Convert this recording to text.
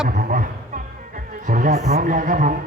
ครับผมว่า สุริยาพร้อมยังครับผม